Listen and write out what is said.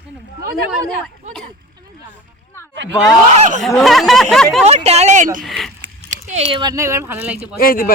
ও talent. এবার না, এবার ভালো লাগছে। এই।